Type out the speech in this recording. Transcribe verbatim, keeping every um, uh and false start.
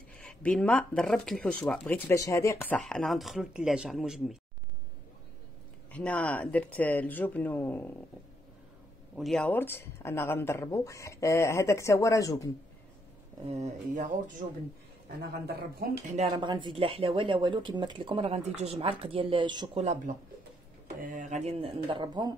بين ما ضربت الحشوه، بغيت باش هذا يقصح، أنا غندخلو للثلاجه المجمد. هنا درت الجبن و... والياغورت، أنا غنضربو. آه هذاك تا هو راه جبن، آه ياغورت جبن، أنا غنضربهم. هنا راه ما غنزيد لا حلاوة لا والو، كما قلت لكم راه غندير جوج معالق ديال ال chocolat blanc. آه غادي نضربهم.